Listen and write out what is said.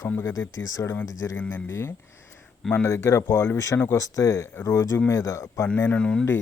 ఫామ్కి అయితే తీసుకురావడం అయితే జరిగిందండి. మన దగ్గర పాలు విషయానికి వస్తే రోజు మీద 12 నుండి